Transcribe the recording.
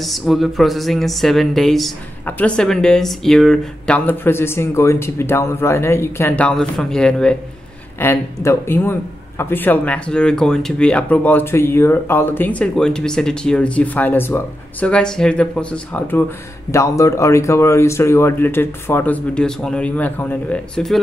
Will be processing in 7 days. After 7 days, your download processing going to be downloaded right now. You can download from here anyway, and the Imo official messenger is going to be approval to your all the things are going to be sent to your G file as well. So guys, here's the process how to download or recover or restore your deleted photos, videos on your Imo account anyway. So if you